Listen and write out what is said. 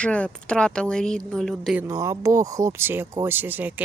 Втратили рідну людину або хлопця якогось, із яким.